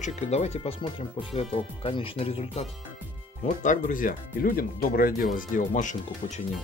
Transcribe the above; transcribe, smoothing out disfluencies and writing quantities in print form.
И давайте посмотрим после этого конечный результат. Вот так, друзья. И людям доброе дело сделал, машинку починил.